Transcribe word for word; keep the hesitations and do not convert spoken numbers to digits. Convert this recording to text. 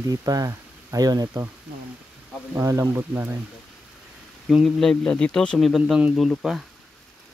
Hindi pa. Ayun, ito. Malambot na rin. Yung hibla-hibla dito sa may bandang dulo pa.